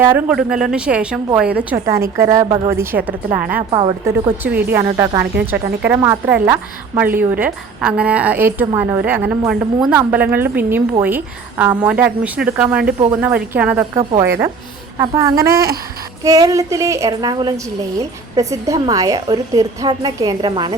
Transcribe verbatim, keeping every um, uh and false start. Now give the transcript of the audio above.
ാറും കൊടുങ്ങല്ലൂരിന് ശേഷം പോയത് ചോറ്റാനിക്കര ഭഗവതി ക്ഷേത്രത്തിലാണ്. അപ്പോൾ അവിടുത്തെ ഒരു കൊച്ചു വീഡിയോ ആണ് കേട്ടോ കാണിക്കുന്നത്. ചോറ്റാനിക്കര മാത്രമല്ല, മള്ളിയൂർ, അങ്ങനെ ഏറ്റുമാനൂർ, അങ്ങനെ രണ്ട് മൂന്ന് അമ്പലങ്ങളിൽ പിന്നെയും പോയി. മോന്റെ അഡ്മിഷൻ എടുക്കാൻ വേണ്ടി പോകുന്ന വഴിക്കാണ് അതൊക്കെ പോയത്. അപ്പോൾ അങ്ങനെ കേരളത്തിലെ എറണാകുളം ജില്ലയിൽ പ്രസിദ്ധമായ ഒരു തീർത്ഥാടന കേന്ദ്രമാണ്.